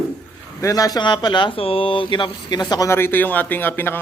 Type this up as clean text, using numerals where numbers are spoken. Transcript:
Then na siya nga pala, so kinasa ko na rito yung ating pinakang